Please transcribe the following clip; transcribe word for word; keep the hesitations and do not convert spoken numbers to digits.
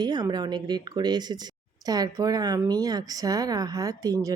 আমরা অনেক লেট করে এসেছি। তারপর আমি, আকসা, রাহা তিনজন।